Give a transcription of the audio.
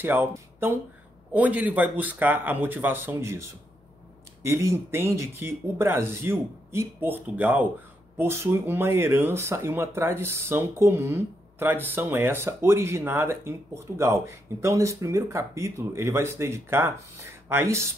Então, onde ele vai buscar a motivação disso? Ele entende que o Brasil e Portugal possuem uma herança e uma tradição comum, tradição essa originada em Portugal. Então, nesse primeiro capítulo, ele vai se dedicar a